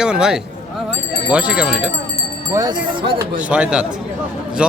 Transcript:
কেমন ভাই? বয়সে কেমন এটা? বয়স 6 দাঁত। 6 দাঁত।